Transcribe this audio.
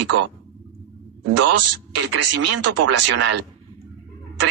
2. El crecimiento poblacional.